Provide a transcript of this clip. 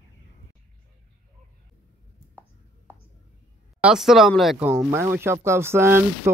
अस्सलाम वालेकुम, मैं हूं शफ़क़त हुसैन। तो।